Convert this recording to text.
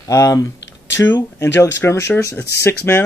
2 Angelic Skirmishers. It's 6 mana.